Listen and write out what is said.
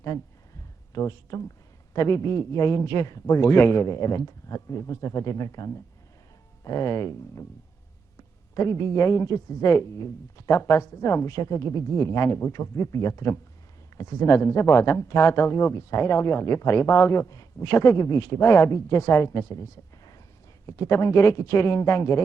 Dostum. Tabii bir yayıncı, Boyut Yayınevi, evet. Mustafa Demirkanlı. Tabii bir yayıncı size kitap bastığı zaman bu şaka gibi değil. Yani bu çok büyük bir yatırım. Sizin adınıza bu adam kağıt alıyor, vesaire alıyor, parayı bağlıyor. Bu şaka gibi bir iş değil. Bayağı bir cesaret meselesi. Kitabın gerek içeriğinden gerek